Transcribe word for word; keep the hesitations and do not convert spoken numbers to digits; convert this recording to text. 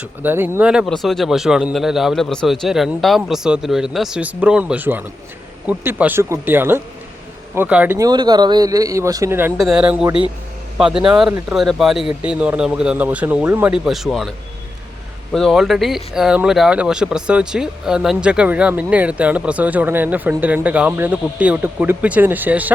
അതായത് ഇന്നലെ പ്രസവിച്ച പശുവാണ്. ഇന്നലെ രാവിലെ പ്രസവിച്ച രണ്ടാം പ്രസവത്തിൽ വരുന്ന സ്വിസ് ബ്രൗൺ പശുവാണ്. കുട്ടി പശുക്കുട്ടിയാണ്. അപ്പോൾ കടിഞ്ഞൂല് കറവയിൽ ഈ പശുവിന് രണ്ട് നേരം കൂടി പതിനാറ് ലിറ്റർ വരെ പാല് കിട്ടി എന്ന് പറഞ്ഞ് നമുക്ക് തന്ന പശുവാണ്. ഉൾമടി പശുവാണ്. അപ്പോൾ ഇത് ഓൾറെഡി നമ്മൾ രാവിലെ പശു പ്രസവിച്ച് നഞ്ചൊക്കെ വീഴാൻ മുന്നേ എടുത്താണ്. പ്രസവിച്ച ഉടനെ തന്നെ ഫ്രണ്ട് രണ്ട് കാമ്പിൽ നിന്ന് കുട്ടിയെ വിട്ട് കുടിപ്പിച്ചതിന് ശേഷം.